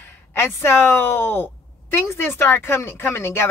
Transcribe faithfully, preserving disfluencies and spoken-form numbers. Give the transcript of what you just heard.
And so things didn't start coming, coming together.